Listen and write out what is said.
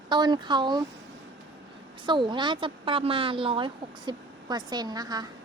ต้นเขา สูงน่าจะประมาณ160กว่าเซนนะคะ